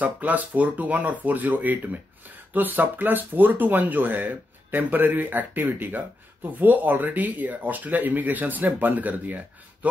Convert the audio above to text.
सब क्लास 421 और 408 में। तो सब क्लास 421 जो है टेम्पररी एक्टिविटी का, तो वो already Australia immigration ने बंद कर दिया है। तो